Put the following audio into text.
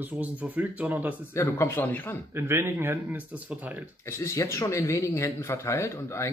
Ressourcen verfügt, sondern das ist Ja, du kommst auch nicht ran. In wenigen Händen ist das verteilt. Es ist jetzt schon in wenigen Händen verteilt und